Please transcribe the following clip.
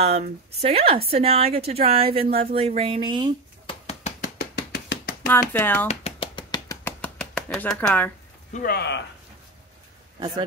So yeah, so now I get to drive in lovely rainy Montvale. There's our car. Hoorah! That's what